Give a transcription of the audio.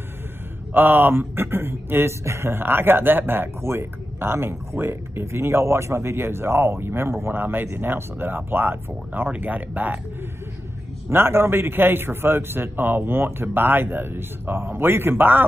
I got that back quick. I mean quick. If any of y'all watch my videos at all, you remember when I made the announcement that I applied for it. I already got it back. Not going to be the case for folks that want to buy those. Well, you can buy